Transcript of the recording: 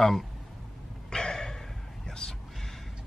Yes.